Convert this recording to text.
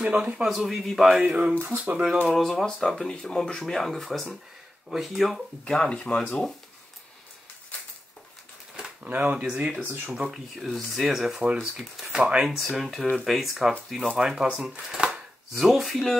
Mir noch nicht mal so wie bei Fußballbildern oder sowas. Da bin ich immer ein bisschen mehr angefressen. Aber hier gar nicht mal so. Ja, und ihr seht, es ist schon wirklich sehr, sehr voll. Es gibt vereinzelte Basecards, die noch reinpassen. So viele.